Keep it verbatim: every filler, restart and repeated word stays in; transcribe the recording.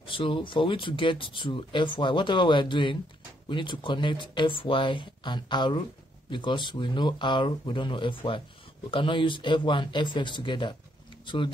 So for we to get to F Y, whatever we are doing, we need to connect F Y and R, because we know R, we don't know F Y. We cannot use F Y and F X together. So